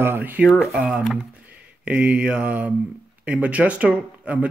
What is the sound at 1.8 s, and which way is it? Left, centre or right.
Speech, right.